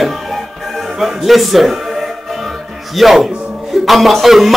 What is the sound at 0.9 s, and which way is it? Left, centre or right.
Speech, centre.